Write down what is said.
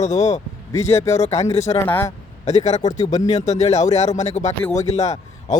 BJP ಅವರು ಕಾಂಗ್ರೆಸ್ಸರಣ ಅಧಿಕಾರ ಕೊಡ್ತೀವಿ ಬನ್ನಿ ಅಂತಂದೇಳಿ ಅವ್ರು ಯಾರು ಮನೆಗೆ ಬಾಗಿಲಿಗೆ ಹೋಗಿಲ್ಲ.